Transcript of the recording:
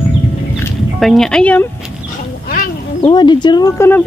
Banyak ayam. Oh, ada jeruk kan.